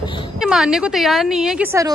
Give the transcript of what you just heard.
ये मानने को तैयार नहीं है कि।